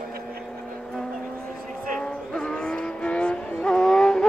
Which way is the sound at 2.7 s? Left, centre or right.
Left.